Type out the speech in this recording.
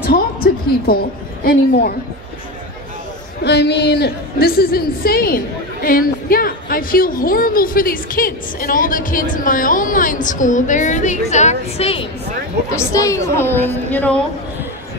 Talk to people anymore. I mean, this is insane. And yeah, I feel horrible for these kids and all the kids in my online school. They're the exact same. They're staying home.